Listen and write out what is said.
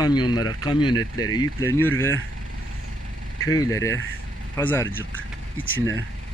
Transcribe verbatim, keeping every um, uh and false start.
Kamyonlara, kamyonetlere yükleniyor ve köylere, pazarcık içine.